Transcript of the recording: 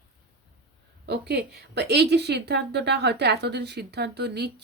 ওকে, বা এই যে সিদ্ধান্তটা হয়তো এতদিন সিদ্ধান্ত নিচ্ছ।